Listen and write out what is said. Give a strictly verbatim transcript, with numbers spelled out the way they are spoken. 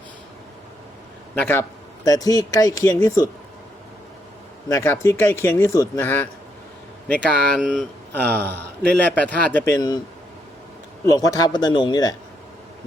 นะครับ แต่ที่ใกล้เคียงที่สุด นะครับที่ใกล้เคียงที่สุดนะฮะ ในการ เล่นแร่แปรธาตุจะเป็น หลวงพ่อทับวัดนงนี่แหละ